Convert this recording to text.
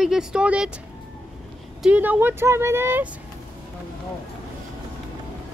We get started. Do you know what time it is?